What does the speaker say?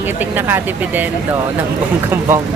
Ngiting nakadividendo ng bonggang-bongga.